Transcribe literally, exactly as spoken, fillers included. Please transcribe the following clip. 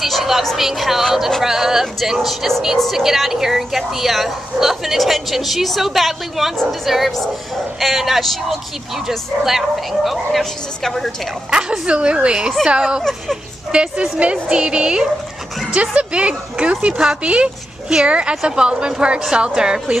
She loves being held and rubbed, and she just needs to get out of here and get the uh, love and attention she so badly wants and deserves. And uh, she will keep you just laughing. Oh, now she's discovered her tail. Absolutely. So this is Miss Dee Dee, just a big goofy puppy here at the Baldwin Park Shelter. Please.